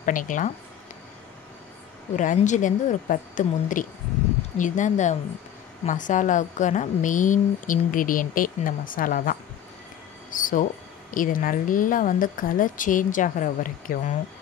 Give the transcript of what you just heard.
பண்ணிக்கலாம். ஒரு 5லேருந்து ஒரு 10 முந்திரி. இதுதான் இந்த மசாலாவுக்கான மெயின் இன்க்ரீடியண்ட்டே, இந்த மசாலா தான். ஸோ இது நல்லா வந்து கலர் சேஞ்ச் ஆகிற வரைக்கும்.